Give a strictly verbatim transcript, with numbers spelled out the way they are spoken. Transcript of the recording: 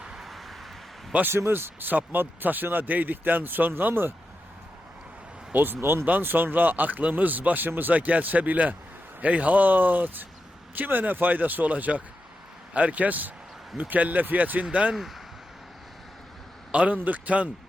Başımız sapma taşına değdikten sonra mı? Ondan sonra aklımız başımıza gelse bile heyhat, kime ne faydası olacak? Herkes mükellefiyetinden arındıktan,